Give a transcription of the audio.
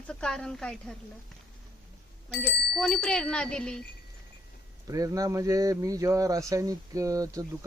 कारण काय ठरलं? म्हणजे कोणी प्रेरणा दिली? प्रेरणा म्हणजे मी जेव्हा रासायनिक चं दुकान.